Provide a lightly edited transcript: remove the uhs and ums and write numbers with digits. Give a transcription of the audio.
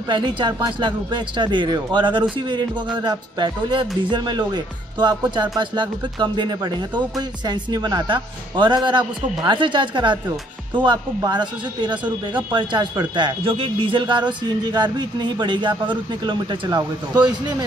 पहले ही 4-5 लाख रुपए एक्स्ट्रा दे रहे हो। और अगर उसी वेरिएंट को अगर आप पेट्रोल या डीजल में लोगे तो आपको 4-5 लाख रुपए कम देने पड़ेंगे, तो वो कोई सेंस नहीं बनाता। और अगर आप उसको बाहर से चार्ज कराते हो तो वो आपको 1200 से 1300 रुपये का पर चार्ज पड़ता है, जो कि एक डीजल कार और CNG car भी इतनी ही पड़ेगी आप अगर उतने किलोमीटर चलाओगे तो। इसलिए।